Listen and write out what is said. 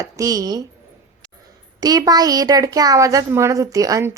ती बाई रडक्या आवाजात म्हणत होती. आणि.